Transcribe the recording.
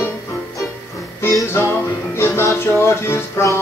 His arm is not short, his promise.